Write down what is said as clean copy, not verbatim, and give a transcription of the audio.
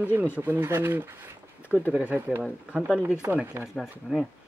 人の職人さんに作ってくださいって言えば簡単にできそうな気がしますけどね。